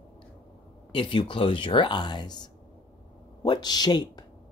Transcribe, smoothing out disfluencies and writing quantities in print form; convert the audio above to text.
If you close your eyes, what shape